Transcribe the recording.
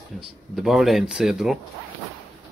Сейчас добавляем цедру.